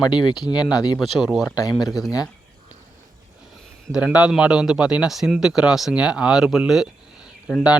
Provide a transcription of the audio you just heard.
மடி வைக்கிங்கன்னு அதிகபட்சம் ஒரு வாரம் டைம் இருக்குதுங்க. இந்த ரெண்டாவது மாடு வந்து பார்த்திங்கன்னா சிந்து கிராஸுங்க. 6 பல்லு, ரெண்டாம்.